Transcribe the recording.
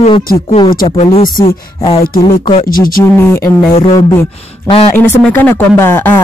Kikuu cha polisi kiliko jijini Nairobi. Inasemekana kwamba